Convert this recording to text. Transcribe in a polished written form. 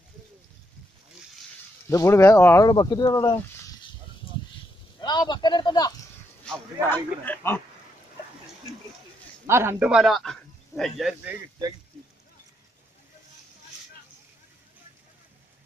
ഇത് പോണി ആളോട് ബക്കറ്റ്. രണ്ട് മല 5000 കിട്ടിയാ കിട്ടി.